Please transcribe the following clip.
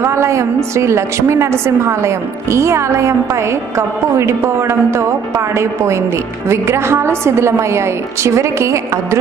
దేవాలయం శ్రీ లక్ష్మీ నరసింహాలయం. ఈ ఆలయంపై కప్పు విడిపోవడంతో పాడైపోయింది. విగ్రహాలు శిథిలమయ్యాయి. చివరికి.